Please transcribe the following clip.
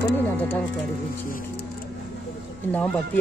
Kwa nini anataka kuharibu nchi yetu? Ninaomba pia.